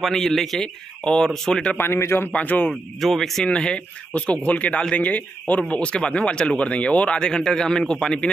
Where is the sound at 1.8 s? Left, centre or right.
Left.